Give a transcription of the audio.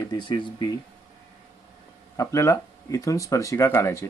This is B. आपल्याला इथून स्पर्शिका काढायची.